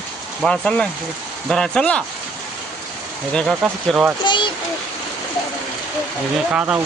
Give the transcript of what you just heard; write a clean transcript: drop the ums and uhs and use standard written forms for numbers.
बाळा चल ना, धरा चल ना. हे देखा कसं किरवा. हे देखा आता.